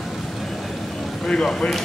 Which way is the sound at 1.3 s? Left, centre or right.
Centre.